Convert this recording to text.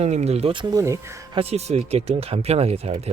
사장님들도 충분히 하실 수 있게끔 간편하게 잘 되어.